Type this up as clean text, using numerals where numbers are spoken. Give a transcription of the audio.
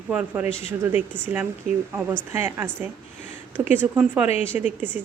পর পর এসে শুধু দেখতেছিলাম কি অবস্থায় আছে। তো কিছুক্ষণ পরে এসে দেখতেছি।